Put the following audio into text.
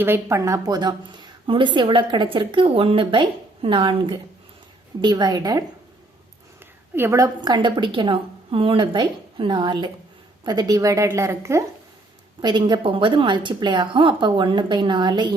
Divide பண்ணால் போதும். முழுசு எவ்வளோ கிடச்சிருக்கு? 1/4 டிவைடட் எவ்வளோ கண்டுபிடிக்கணும்? 3/4. இப்போ இது டிவைடடில் இருக்குது. இப்போ இது இங்கே போகும்போது மல்டிப்ளை ஆகும். அப்போ 1/4.